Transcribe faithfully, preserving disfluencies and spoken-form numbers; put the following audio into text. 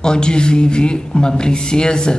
Onde vive uma princesa.